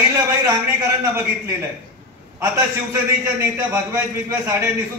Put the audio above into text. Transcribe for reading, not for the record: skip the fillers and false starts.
अहिल्याबाई रांगणेकरांना बघितलेलं आहे. आता शिवसेनेच्या नेत्या भगव्या बिगव्या साड्या नेसून.